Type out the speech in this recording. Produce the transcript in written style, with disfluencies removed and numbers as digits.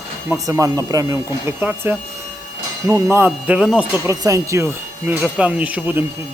Максимальна преміум комплектація. Ну, на 90% ми вже впевнені, що будемо.